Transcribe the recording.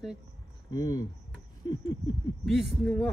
Дейт. Биздин.